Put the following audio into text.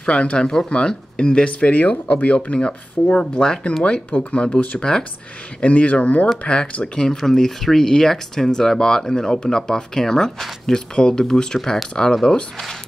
Primetime Pokemon. In this video, I'll be opening up 4 black and white Pokemon booster packs, and these are more packs that came from the 3 EX tins that I bought and then opened up off camera. Just pulled the booster packs out of those.